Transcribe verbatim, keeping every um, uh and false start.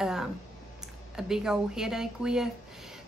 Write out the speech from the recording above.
um, a big old headache with.